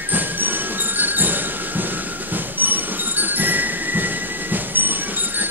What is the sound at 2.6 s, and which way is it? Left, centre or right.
Music, right.